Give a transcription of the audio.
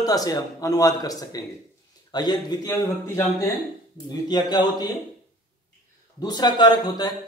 से हम अनुवाद कर सकेंगे। आइए द्वितीय विभक्ति जानते हैं। द्वितीय क्या होती है? दूसरा कारक होता है।